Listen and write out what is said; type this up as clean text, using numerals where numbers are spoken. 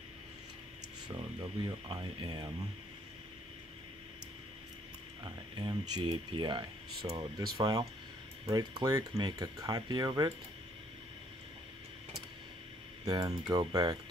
So WIM IMGAPI. So this file, right click, make a copy of it, then go back